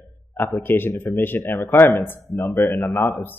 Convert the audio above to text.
Application information and requirements, number and amount of